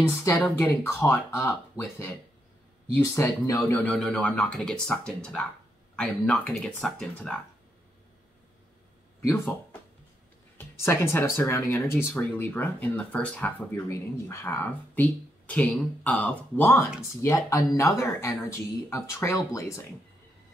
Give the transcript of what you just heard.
Instead of getting caught up with it, you said, no, no, no, no, no, I'm not going to get sucked into that. I am not going to get sucked into that. Beautiful. Second set of surrounding energies for you, Libra. In the first half of your reading, you have the King of Wands, yet another energy of trailblazing.